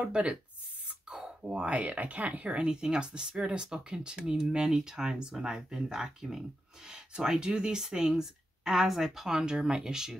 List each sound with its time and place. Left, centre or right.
0.0 s speech: right
0.8 s a sound: right
1.7 s speech: right; by 10.1 s centre